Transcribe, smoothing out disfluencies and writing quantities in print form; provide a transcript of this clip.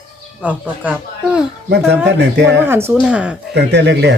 ออกตัวกลับ มันสำคัญตั้งแต่ งวดว่าหัน05 ตั้งแต่แรก